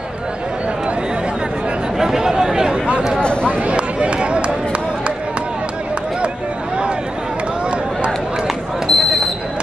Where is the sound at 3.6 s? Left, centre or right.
Right.